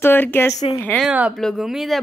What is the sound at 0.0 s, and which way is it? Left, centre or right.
Speech, left.